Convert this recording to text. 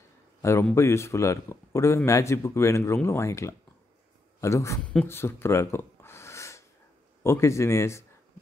அது ரொம்ப யூஸ்ஃபுல்லாக இருக்கும். கூடவே மேஜிக் புக் வேணுங்கிறவங்களும் வாங்கிக்கலாம், அதுவும் சூப்பராக இருக்கும். Okay genius.